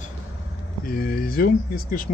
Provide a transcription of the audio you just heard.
Изюм из.